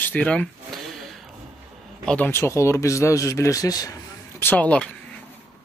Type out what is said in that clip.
İstəyirəm. Adam çox olur bizdə, özünüz bilirsiniz. Bıçaqlar.